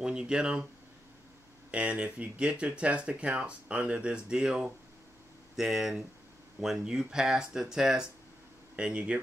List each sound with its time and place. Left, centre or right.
0.0 s speech: centre
1.7 s speech: centre